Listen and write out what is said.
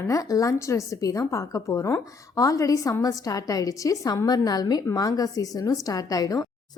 Lunch recipe தான் பார்க்க போகிறோம். Already summer start ஆகிடுச்சு. சம்மர்னாலுமே மாங்காய் சீசனும் ஸ்டார்ட் ஆகிடும்.